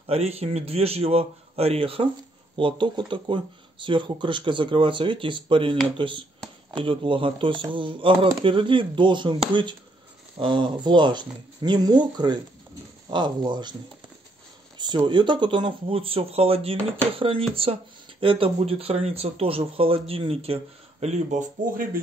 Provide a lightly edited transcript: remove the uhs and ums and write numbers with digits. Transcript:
Орехи медвежьего ореха. Лоток вот такой. Сверху крышка закрывается, видите, испарение, то есть идет влага. То есть агроперлит должен быть влажный. Не мокрый, а влажный. Все. И вот так вот оно будет все в холодильнике храниться. Это будет храниться тоже в холодильнике, либо в погребе.